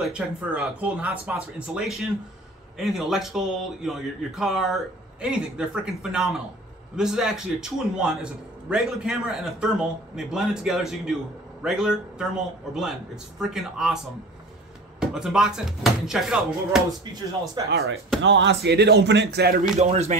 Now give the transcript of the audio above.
Like checking for cold and hot spots for insulation, anything electrical, you know, your car, anything. They're freaking phenomenal. This is actually a 2-in-1. It's a regular camera and a thermal, and they blend it together so you can do regular, thermal, or blend. It's freaking awesome. Let's unbox it and check it out. We'll go over all the features and all the specs. All right. In all honesty, I did open it because I had to read the owner's manual.